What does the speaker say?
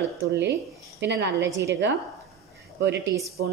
വെളുത്തുള്ളി, പിന്നെ നല്ല ജീരകം 1 ടീസ്പൂൺ.